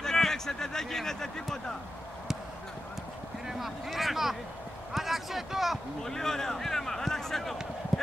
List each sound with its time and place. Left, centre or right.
0.0 s speech: centre
3.4 s speech: centre
6.0 s speech: centre